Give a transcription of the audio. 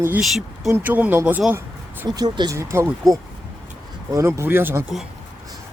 20분 조금 넘어서 3km대 진입하고 있고, 오늘은 무리하지 않고.